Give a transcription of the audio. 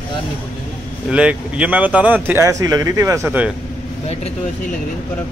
ले ये मैं बता रहा हूँ, ऐसी लग रही थी वैसे तो ये। बैटरी तो ऐसी ही लग रही थी, पर।